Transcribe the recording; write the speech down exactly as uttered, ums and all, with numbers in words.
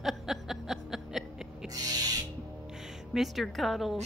Mister Cuddles.